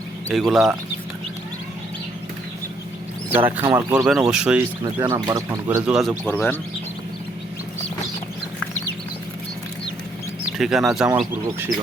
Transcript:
এইগুলা যারা খামার করবেন অবশ্যই স্ক্রিনে দেওয়া নাম্বারে ফোন করে যোগাযোগ করবেন। ঠিকানা জামালপুর বকশীগঞ্জ।